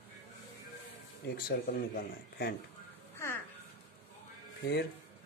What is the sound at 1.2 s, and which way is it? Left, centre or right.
Speech, left.